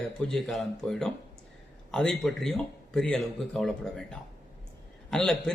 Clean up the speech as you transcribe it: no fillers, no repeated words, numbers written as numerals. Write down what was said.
பூஞ்சை காளான் போயிடும். அதை பற்றியும் பெரிய அளவுக்கு கவலைப்பட வேண்டாம். அதனால்.